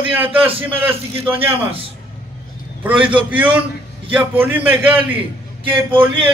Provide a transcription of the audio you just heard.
Δυνατά σήμερα στην γειτονιά μας. Προειδοποιούν για πολύ μεγάλη και πολύ